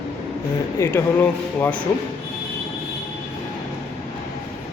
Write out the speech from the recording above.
এটা হলো ওয়াশরুম।